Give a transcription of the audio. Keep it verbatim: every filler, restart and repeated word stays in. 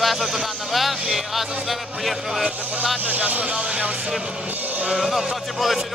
Везли туди наверх, і разом з ними поїхали депутати для встановлення осіб. Е, Ну, хто ці були ці.